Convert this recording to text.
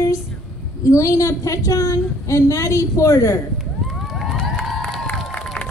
Elena Petron and Maddie Porter.